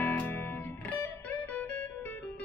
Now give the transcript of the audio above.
(no speech)